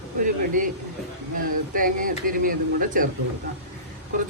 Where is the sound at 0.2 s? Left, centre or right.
Right.